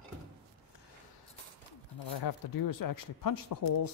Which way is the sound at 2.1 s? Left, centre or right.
Left.